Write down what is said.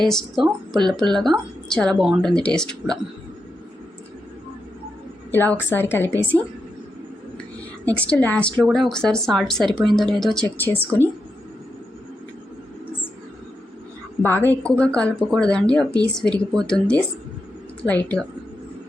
టేస్ట్తో పుల్ల పుల్లగా చాలా బాగుంటుంది టేస్ట్ కూడా. ఇలా ఒకసారి కలిపేసి నెక్స్ట్ లాస్ట్లో కూడా ఒకసారి సాల్ట్ సరిపోయిందో లేదో చెక్ చేసుకుని, బాగా ఎక్కువగా కలపకూడదండి, ఆ పీస్ విరిగిపోతుంది లైట్గా.